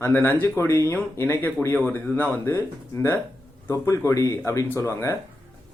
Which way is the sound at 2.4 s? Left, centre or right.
Left.